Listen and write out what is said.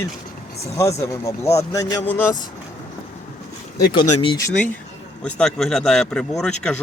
З газовим обладнанням у нас. Економічний. Ось так виглядає приборочка.